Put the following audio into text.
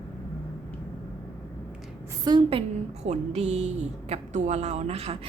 ซึ่งเป็นผลดีกับตัวเรานะคะ